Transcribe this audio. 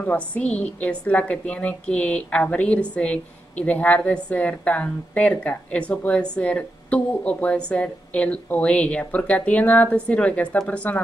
Así es la que tiene que abrirse y dejar de ser tan terca. Eso puede ser tú o puede ser él o ella, porque a ti de nada te sirve que esta persona